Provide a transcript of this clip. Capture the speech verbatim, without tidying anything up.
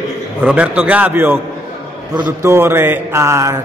Roberto Gavio, produttore a